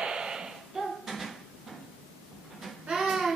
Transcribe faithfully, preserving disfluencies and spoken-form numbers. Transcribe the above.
Go.